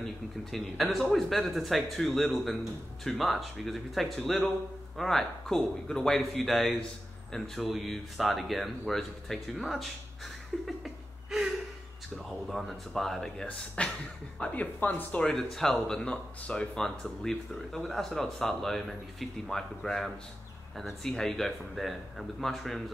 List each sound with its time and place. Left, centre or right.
0.0 s speech: centre
10.8 s chuckle: centre
12.3 s speech: centre
13.5 s speech: centre
15.5 s speech: centre